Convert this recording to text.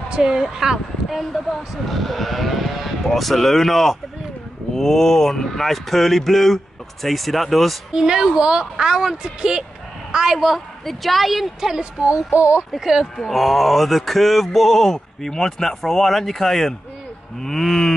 To have the Barcelona. Barcelona. The blue one. Oh, nice pearly blue. Looks tasty, that does. You know what? I want to kick either the giant tennis ball or the curveball. Oh, the curveball. You've been wanting that for a while, haven't you, Kyan?